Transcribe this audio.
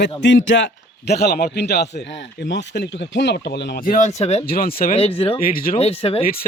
তিনটা দেখালাম, আর তিনটা আছে। হ্যাঁ। এই মাঝখানে একটু ফোন নাম্বারটা বলেন আমাদের। 017 017 80 80 87। 87।